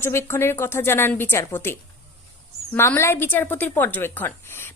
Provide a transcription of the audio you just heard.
পর্যবেক্ষণের কথা জানান বিচারপতি। মামলায় বিচারপতির পর্যবেক্ষণ।